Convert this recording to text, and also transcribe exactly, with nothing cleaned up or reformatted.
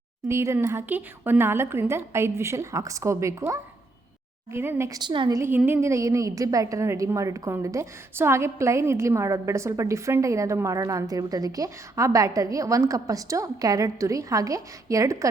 ನೀರನ್ನು ಹಾಕಿ ಒಂದು ನಾಲ್ಕರಿಂದ ಐದು ವಿಷಲ್ ಹಾಕಿಸ್ಕೋಬೇಕು. ಹಾಗೆಯೇ ನೆಕ್ಸ್ಟ್ ನಾನಿಲ್ಲಿ ಹಿಂದಿನ ದಿನ ಏನು ಇಡ್ಲಿ ಬ್ಯಾಟರ್ನ ರೆಡಿ ಮಾಡಿಟ್ಕೊಂಡಿದ್ದೆ. ಸೊ ಹಾಗೆ ಪ್ಲೈನ್ ಇಡ್ಲಿ ಮಾಡೋದು ಬೇಡ, ಸ್ವಲ್ಪ ಡಿಫ್ರೆಂಟಾಗಿ ಏನಾದರೂ ಮಾಡೋಣ ಅಂತ ಹೇಳ್ಬಿಟ್ಟು ಅದಕ್ಕೆ ಆ ಬ್ಯಾಟರ್ಗೆ ಒಂದು ಕಪ್ಪಷ್ಟು ಕ್ಯಾರೆಟ್ ತುರಿ, ಹಾಗೆ ಎರಡು.